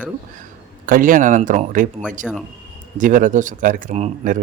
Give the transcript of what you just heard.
కళ్యాణ అనంతరం రేపు మధ్యాహ్నం దివ్య రథోత్సవ కార్యక్రమం.